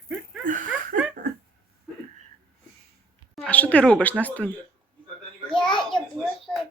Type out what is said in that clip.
А що ти робиш, Настунь? Я люблю свою.